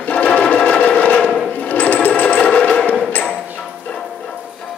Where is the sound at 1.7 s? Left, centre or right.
Left.